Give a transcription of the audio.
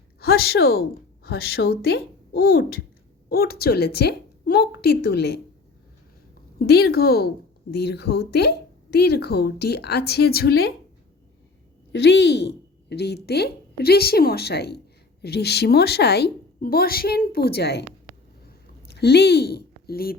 হর্ষৌ, হর্ষৌতে উট, উট চলেছে মুখটি তুলে। দীর্ঘ, দীর্ঘৌতে দীর্ঘৌটি আছে ঝুলে। রি, রিতে ঋষিমশাই, ঋষিমশাই বসেন পূজায়। লি, লি।